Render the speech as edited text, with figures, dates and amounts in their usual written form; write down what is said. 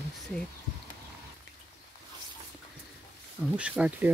Szép. A muskátli.